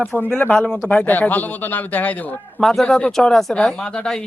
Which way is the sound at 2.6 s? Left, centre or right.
Centre.